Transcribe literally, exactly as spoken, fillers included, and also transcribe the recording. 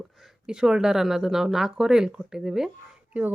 ಈ ಶೋಲ್ಡರ್ ಅನ್ನೋದು ನಾವು ನಾಲ್ಕೂವರೆ ಇಲ್ಲಿ ಕೊಟ್ಟಿದ್ದೀವಿ. ಇವಾಗ.